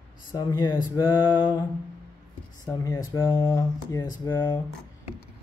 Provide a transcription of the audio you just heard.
Some here as well, some here as well, here as well.